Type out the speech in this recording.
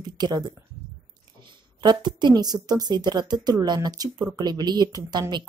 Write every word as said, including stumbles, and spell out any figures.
நிரூபிக்கிறது. இரத்தத்தினை சுத்தம் செய்து இரத்தத்தில் உள்ள நச்சுப் பொருட்களை வெளியேற்றும் தன்மை.